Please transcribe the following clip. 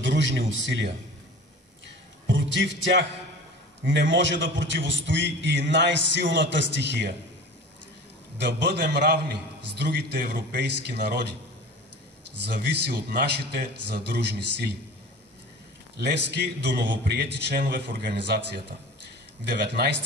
Задружни усилия. Против тях не може да противостои и най-силната стихия. Да бъдем равни с другите европейски народи зависи от нашите задружни сили. Левски до новоприети членове в организацията. 19.